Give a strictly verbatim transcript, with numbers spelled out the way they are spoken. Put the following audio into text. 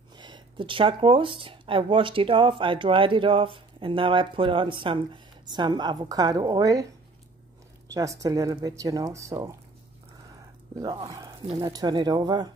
The chuck roast, I washed it off, I dried it off, and now I put on some, some avocado oil, just a little bit, you know, so, so then I turn it over.